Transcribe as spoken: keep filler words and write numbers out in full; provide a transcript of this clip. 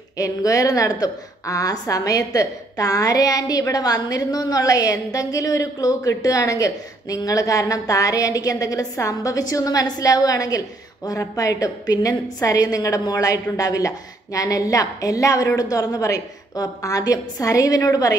Enquiry നടത്തും. ആ സമയത്ത് താര ആൻറ്റി ഇവിടെ വന്നിരുന്നു എന്നുള്ള എന്തെങ്കിലും ഒരു ക്ലൂ കിട്ടുകയാണെങ്കിൽ, നിങ്ങൾ കാരണം താര ആൻറ്റിക്ക് എന്തെങ്കിലും സംഭവിച്ചു എന്ന് മനസ്സിലാവുകയാണെങ്കിൽ ഉറപ്പായിട്ടും പിന്നെ സരയു നിങ്ങളുടെ മോളായിട്ടുണ്ടാവില്ല. ഞാനെല്ലാം എല്ലാവരോടും തുറന്നു പറയും. ആദ്യം സരയുവിനോട് പറയും.